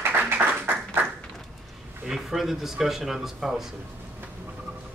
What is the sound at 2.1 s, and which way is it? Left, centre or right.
Speech, centre.